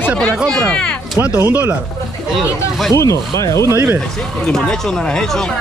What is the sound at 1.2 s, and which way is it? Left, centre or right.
Speech, right.